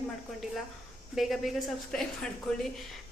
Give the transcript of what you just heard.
ಮಾಡ್ಕೊಂಡಿಲ್ಲ, ಬೇಗ ಬೇಗ ಸಬ್ಸ್ಕ್ರೈಬ್ ಮಾಡ್ಕೊಳ್ಳಿ.